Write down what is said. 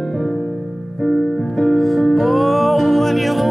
Oh, when you